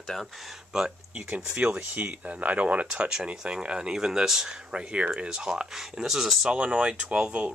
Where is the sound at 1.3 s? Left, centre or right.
Right; by 6.5 s centre.